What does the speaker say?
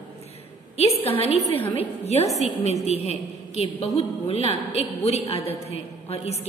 इस कहानी से हमें यह सीख मिलती है कि बहुत बोलना एक बुरी आदत है और इसके।